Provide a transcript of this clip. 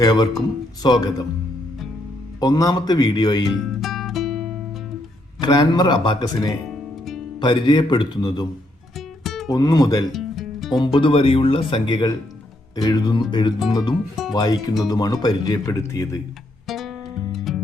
ഏവർക്കും സ്വാഗതം. ഒന്നാമത്തെ വീഡിയോയിൽ ക്രാൻമർ അബാക്കസിനെ പരിചയപ്പെടുത്തുന്നതും 1 മുതൽ 9 വരെയുള്ള സംഖ്യകൾ എഴുതുന്നതും വായിക്കുന്നതുമാണ് പരിചയപ്പെടുത്തിയത്.